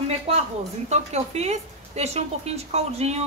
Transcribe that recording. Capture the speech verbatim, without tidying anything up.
Comer com arroz. Então o que eu fiz? Deixei um pouquinho de caldinho.